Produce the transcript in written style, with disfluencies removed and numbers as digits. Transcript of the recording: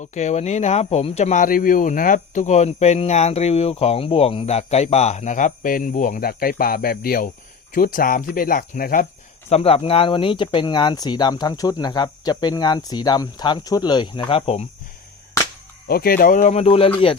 โอเควันนี้นะครับผมจะมารีวิวนะครับ ทุกคนเป็นงานรีวิวของบ่วงดักไก่ป่านะครับ เป็นบ่วงดักไก่ป่าแบบเดี่ยวชุด 31 หลักนะครับสำหรับงานวันนี้จะเป็นงานสีดำทั้งชุดนะครับ จะเป็นงานสีดำทั้งชุดเลยนะครับผม โอเคเดี๋ยวเรามาดูรายละเอียด